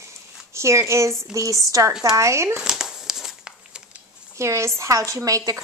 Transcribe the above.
Here is the start guide. Here is how to make the